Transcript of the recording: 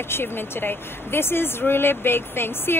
Achievement today. This is really big thing.